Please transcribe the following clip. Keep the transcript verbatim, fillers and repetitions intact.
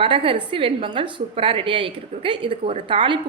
வரகரிசி வெண்பொங்கல் சூப்பராக ரெடி ஆகிக்கிறதுக்கு இதுக்கு ஒரு தாளிப்பு.